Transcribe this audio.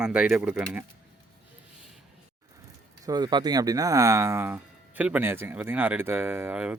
அந்த idea கொடுக்குறேனுங்க. So இது பார்த்திங்க அப்படின்னா ஃபில் பண்ணியாச்சுங்க. பார்த்திங்கன்னா 6 அடி அளவுக்கு.